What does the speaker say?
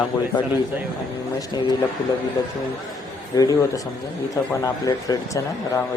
रांगोळी काढली इथं आणि मशनरीला फुलं बिलं ठेवून रेडी होतं समजा. इथं पण आपल्या ट्रेडचं ना रांगोळी.